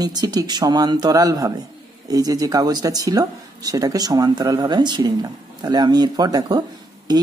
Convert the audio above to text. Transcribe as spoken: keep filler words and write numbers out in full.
নিচ্ছি ঠিক সমান্তরালভাবে, এই যে যে কাগজটা ছিল সেটাকে সমান্তরালভাবে আমি ছিঁড়ে নিলাম। তাহলে আমি এরপর দেখো এই।